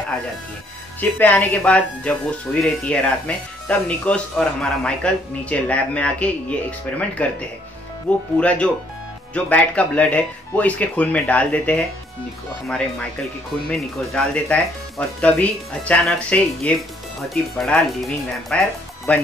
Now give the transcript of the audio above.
आ जाती है। शिप पे आने के बाद जब वो सोई रहती है रात में, तब निकोस और हमारा माइकल नीचे लैब में आके ये एक्सपेरिमेंट करते हैं। वो पूरा जो बैट का ब्लड है वो इसके खून में डाल देते हैं, हमारे माइकल के खून में निकोस डाल देता है और तभी अचानक से ये बहुत ही बड़ा लिविंग वैम्पायर बन